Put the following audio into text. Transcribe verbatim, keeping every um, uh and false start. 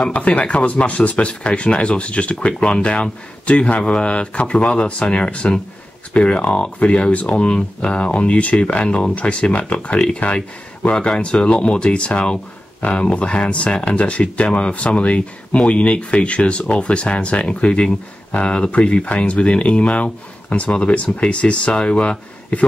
Um, I think that covers much of the specification. That is obviously just a quick rundown. Do have a couple of other Sony Ericsson Xperia Arc videos on uh, on YouTube and on tracy and matt dot co dot U K, where I go into a lot more detail um, of the handset and actually demo of some of the more unique features of this handset, including uh, the preview panes within email and some other bits and pieces. So uh, if you